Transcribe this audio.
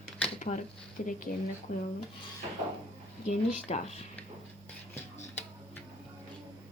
Koparıp direkt yerine koyalım. Geniş dar.